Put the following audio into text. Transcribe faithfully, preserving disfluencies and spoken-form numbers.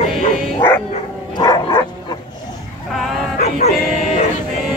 Happy birthday.